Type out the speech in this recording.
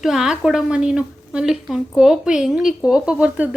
ಆ ಕೊಡಮ್ಮ ನೀನು. ಅಲ್ಲಿ ಕೋಪ ಹೆಂಗೆ ಕೋಪ ಬರ್ತದೆ.